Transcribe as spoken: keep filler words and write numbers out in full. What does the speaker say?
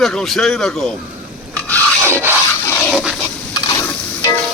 রকম সেই রকম।